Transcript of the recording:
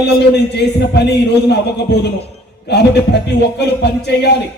నేను చేసిన పని ఈ రోజున అవ్వకపోదును. కాబట్టి ప్రతి ఒక్కరు పని చేయాలి.